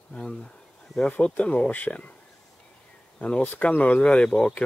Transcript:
Men vi har fått en varsin. Men åskan mullrar i bakgrunden.